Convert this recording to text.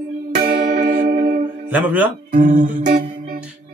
La m ap jwe la.